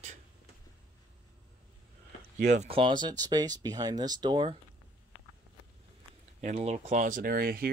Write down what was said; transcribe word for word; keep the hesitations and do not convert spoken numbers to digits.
You have closet space behind this door and a little closet area here.